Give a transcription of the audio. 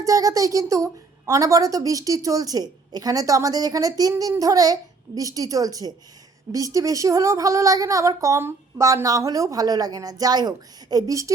জায়গাতেই কিন্তু অনবরত বৃষ্টি চলছে। এখানে তো আমাদের এখানে 3 দিন ধরে বৃষ্টি চলছে। বৃষ্টি বেশি হলেও ভালো লাগে না, আবার কম বা না হলেও ভালো লাগে না। যাই হোক, এই বৃষ্টি।